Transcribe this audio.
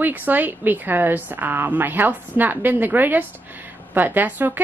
Weeks late because my health's not been the greatest, but that's okay.